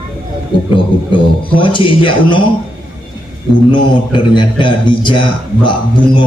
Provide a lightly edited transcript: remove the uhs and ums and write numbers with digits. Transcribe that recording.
Kuto-kuto. Ho cit jak unoe? Unoe ternyata dijak bak bungong.